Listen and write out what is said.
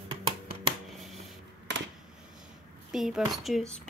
Bibers juice.